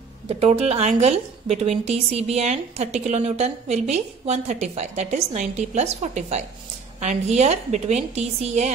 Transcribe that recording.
The total angle between TCB and 30 kilonewton will be 135, that is 90 plus 45. And here between TCA